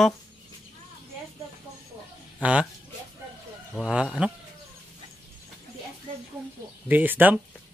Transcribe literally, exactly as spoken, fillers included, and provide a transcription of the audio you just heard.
B S dot com po. Ha? B S dot com. Wa, ano? B S dot com po. B S Dam?